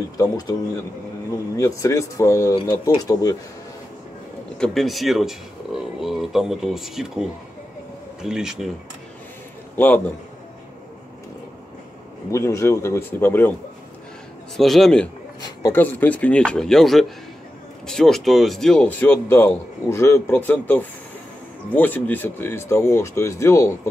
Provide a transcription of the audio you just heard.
Потому что, ну, нет средств на то, чтобы компенсировать там эту скидку приличную. Ладно. Будем живы, как говорится, не помрем. С ножами показывать, в принципе, нечего. Я уже все, что сделал, все отдал. Уже процентов 80 из того, что я сделал, по